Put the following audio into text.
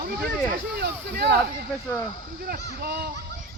넘길 자신이 없으면 아주 good 패스. 승준아, 집어.